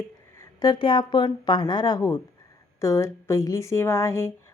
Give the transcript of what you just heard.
तर त्या आपण पाहणार आहोत. तर पहिली सेवा आहे.